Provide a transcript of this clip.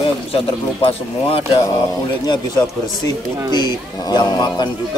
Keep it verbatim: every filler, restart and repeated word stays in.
Bisa terkelupas semua, ada kulitnya bisa bersih putih, yang makan juga.